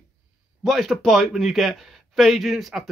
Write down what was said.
What is the point when you get vengeance after